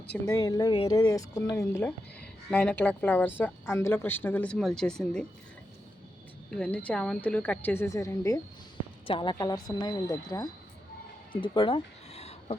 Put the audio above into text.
వచ్చిందో ఎల్లో వేరేది వేసుకున్నారు. ఇందులో 9 o'clock flowers, అందులో కృష్ణ తులసి మొలిచేసింది. ఇవన్నీ చామంతులు కట్ చేసేసారండి. చాలా కలర్స్ ఉన్నాయి వీళ్ళ దగ్గర. ఇది కూడా.